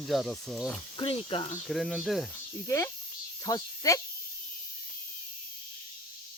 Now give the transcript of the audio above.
줄 알았어. 그러니까 그랬는데 이게 젖색.